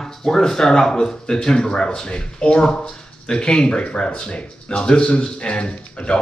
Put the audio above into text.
We're going to start out with the timber rattlesnake or the canebrake rattlesnake. Now this is an adult.